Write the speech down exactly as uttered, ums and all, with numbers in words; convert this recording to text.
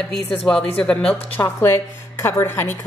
These as well. These are the milk chocolate covered honeycomb.